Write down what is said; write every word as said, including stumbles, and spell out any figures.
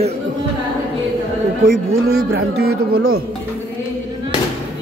कोई भूल हुई, भ्रांति हुई तो बोलो।